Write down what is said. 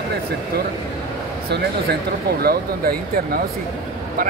Receptor son en los centros poblados donde hay internados y